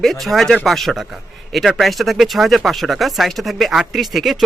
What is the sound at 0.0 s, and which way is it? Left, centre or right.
Speech, centre.